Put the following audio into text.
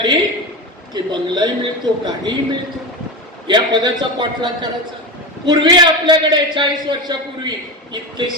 की बंगलाही मिळतो, गाडीही मिळतो. या पदाचा पाठलाग करायचा. पूर्वी आपल्याकडे 40 वर्षापूर्वी इतके.